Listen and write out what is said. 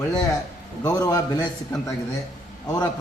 ಒಳ್ಳೆಯ ಗೌರವ ಬೆಲೆ ಸಿಕ್ಕಂತಾಗಿದೆ. ಅವರ.